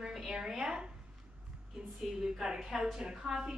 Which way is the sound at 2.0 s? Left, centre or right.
Centre.